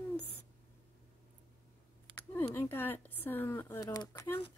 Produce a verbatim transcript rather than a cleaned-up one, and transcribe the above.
And then I got some little crimp.